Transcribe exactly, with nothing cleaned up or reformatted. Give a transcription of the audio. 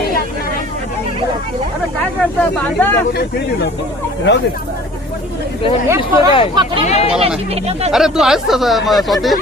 अरे तू आहेस तसं, म- स्वाती.